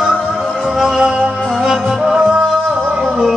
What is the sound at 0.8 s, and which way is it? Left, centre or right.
Music, centre.